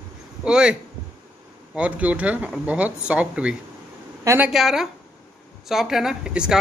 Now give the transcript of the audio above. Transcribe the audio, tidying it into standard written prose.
ओए बहुत क्यूट है और बहुत सॉफ्ट भी है ना। क्या रहा सॉफ्ट है ना। इसका।